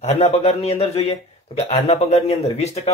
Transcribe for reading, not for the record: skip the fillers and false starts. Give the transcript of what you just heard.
આરના પગારની અંદર જોઈએ તો કે આરના પગારની અંદર 20%